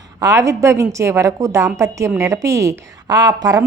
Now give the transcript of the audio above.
ఆవిర్భవించే వరకు దాంపత్యం నెరపి ఆ పరమ.